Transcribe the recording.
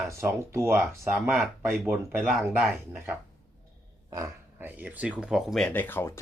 สองตัวสามารถไปบนไปล่างได้นะครับ ให้ FC คุณพ่อคุณแม่ได้เข้าใจ